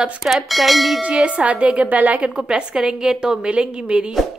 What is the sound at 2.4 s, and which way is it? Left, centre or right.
Speech, right.